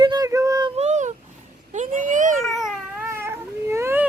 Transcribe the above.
Ginagawa mo? Ano yan? Ano yan?